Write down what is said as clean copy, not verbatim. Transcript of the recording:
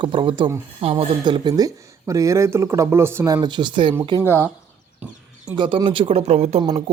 ప్రభుత్వం ఆమోదం తెలిపింది. మరి ఏ రైతులకు డబ్బులు వస్తున్నాయని చూస్తే ముఖ్యంగా గతం నుంచి కూడా ప్రభుత్వం మనకు.